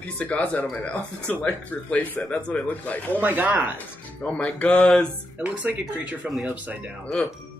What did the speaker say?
Piece of gauze out of my mouth to like replace it. That's what it looked like. Oh my god. Oh my gauze. It looks like a creature from the Upside Down. Ugh.